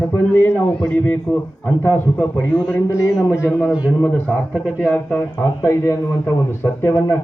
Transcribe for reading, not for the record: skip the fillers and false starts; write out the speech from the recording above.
ಸುಖವನ್ನೇ ನಾವು ಪಡಿಬೇಕು. ಅಂತಹ ಸುಖ ಪಡೆಯುವುದರಿಂದಲೇ ನಮ್ಮ ಜನ್ಮದ ಸಾರ್ಥಕತೆ ಆಗ್ತಾ ಇದೆ ಅನ್ನುವಂಥ ಒಂದು ಸತ್ಯವನ್ನ.